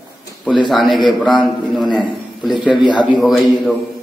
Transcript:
Police आने के उपरांत इन्होंने पुलिस पे भी हावी हो गई ये लोग।